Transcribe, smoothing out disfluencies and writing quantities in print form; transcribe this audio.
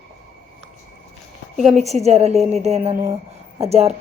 ಈಗ ಮಿಕ್ಸಿ ಜಾರಲ್ಲಿ ಏನಿದೆ, ನಾನು ಆ ಜಾರ್.